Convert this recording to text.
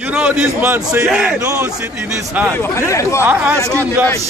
You know, this man said he knows it in his heart. I asked him that.